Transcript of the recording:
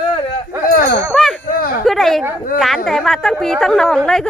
มา คือได้การแต่ว่าตั้งปี้ตั้งน้องเลย ค